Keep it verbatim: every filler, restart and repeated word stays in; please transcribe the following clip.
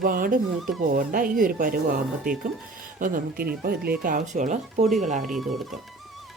ഒരുപാട് മൂത്ത് പോകണ്ട. ഈ ഒരു പരുവാകുമ്പോഴത്തേക്കും നമുക്കിനിയിപ്പോൾ ഇതിലേക്ക് ആവശ്യമുള്ള പൊടികൾ ആഡ് ചെയ്ത് കൊടുക്കാം.